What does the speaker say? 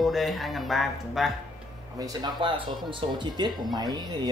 D2300 của chúng ta. Mình sẽ nói qua số thông số chi tiết của máy. Thì.